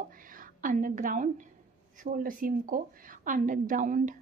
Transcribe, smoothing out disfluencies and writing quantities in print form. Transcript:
underground, solar सीम को underground.